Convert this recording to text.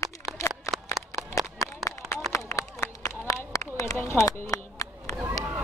唔該晒安徒生會 Alive Crew 嘅精彩表演。